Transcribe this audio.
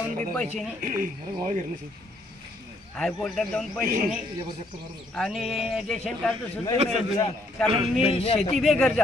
B पैसे नाही, हायकोर्टात जाऊन पैसे नाही आणि रेशन कार्ड सुद्धा मिळत नाही, कारण मी शेती बेघर.